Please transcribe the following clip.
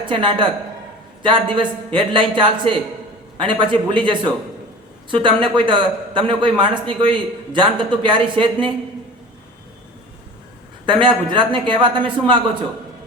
છે નાટક. 4 દિવસ હેડલાઇન ચાલશે અને પછી ભૂલી જશો. શું તમને કોઈ માણસની કોઈ જાન કરતું પ્યારી છે જ નહીં? તમે આ ગુજરાતને કહેવા તમે શું માગો છો?